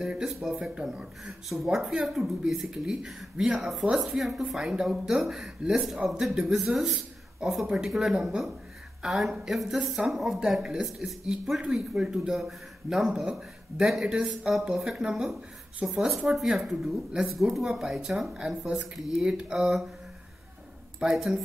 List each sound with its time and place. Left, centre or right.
0.0 s speech: centre
6.9 s a sound: centre
7.7 s speech: centre
21.1 s speech: centre